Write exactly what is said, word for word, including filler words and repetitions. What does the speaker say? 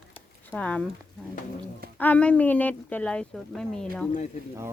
สามนาทีอ่าไม่มีเน็ตจะไลฟ์สดไม่มีเนาะ ไม่สะดุด